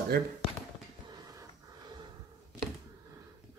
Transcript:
Good.